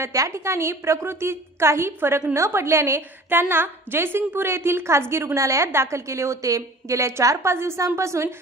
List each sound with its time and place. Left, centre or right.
0.0 s a woman's voice: right